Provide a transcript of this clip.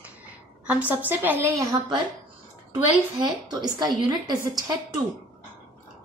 हम सबसे पहले यहाँ पर 12 है तो इसका यूनिट डिजिट है 2।